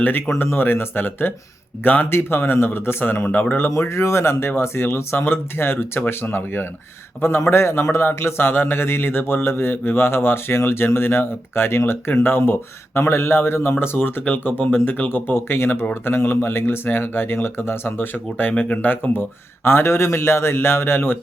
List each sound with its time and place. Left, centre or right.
0.0 s speech: left
3.8 s a man's voice: left
19.6 s a man's voice: left